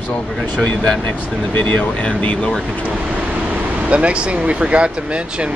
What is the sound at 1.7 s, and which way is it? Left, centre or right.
Speech, left.